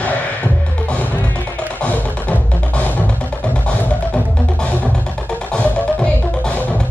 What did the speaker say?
(no speech)